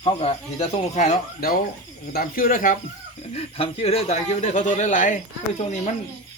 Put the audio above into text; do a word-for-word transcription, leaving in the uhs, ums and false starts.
เขาก็ที่จะส่งลูกค้าเนาะเดี๋ยวตามคิวด้วยครับ ตามคิวด้วยตามคิวด้วยขอโทษหลายๆเออช่วงนี้มัน